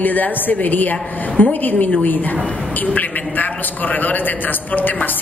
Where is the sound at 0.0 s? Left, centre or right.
Left.